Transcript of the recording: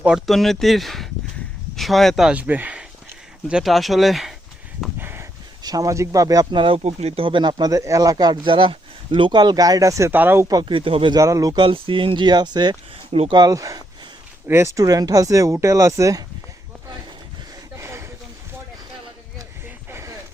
অর্থনীতির সহায়তা আসবে, যেটা আসলে সামাজিকভাবে আপনারা উপকৃত হবেন। আপনাদের এলাকার যারা লোকাল গাইড আছে তারাও উপকৃত হবে, যারা লোকাল সিএনজি আছে, লোকাল রেস্টুরেন্ট আছে, হোটেল আছে।